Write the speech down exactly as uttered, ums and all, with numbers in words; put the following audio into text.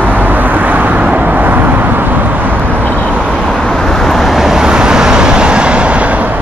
(no speech)